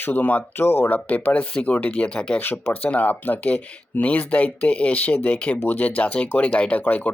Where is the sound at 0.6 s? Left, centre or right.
Left.